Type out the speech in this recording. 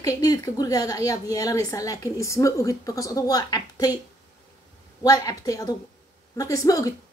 Dhididka gurigaaga ayaad yeelanaysaa, laakiin isma ogid, because adugu waa cabtay, waad cabtay adugu, marka isma ogid.